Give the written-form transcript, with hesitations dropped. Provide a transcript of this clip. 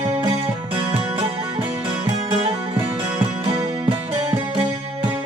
(no speech)